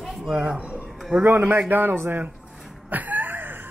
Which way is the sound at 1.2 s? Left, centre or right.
Right.